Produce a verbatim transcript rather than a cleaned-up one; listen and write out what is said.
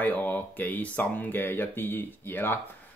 我幾深嘅一啲嘢啦。